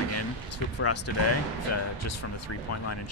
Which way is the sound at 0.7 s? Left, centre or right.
Left.